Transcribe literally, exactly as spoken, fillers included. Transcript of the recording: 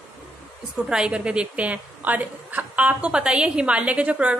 इसको ट्राई करके देखते हैं। और आपको पता ही है हिमालय के जो प्रोडक्ट।